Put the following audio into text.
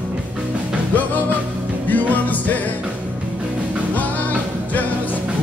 Lord, you understand why just.